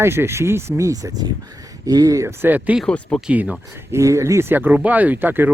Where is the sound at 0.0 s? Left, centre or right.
Right.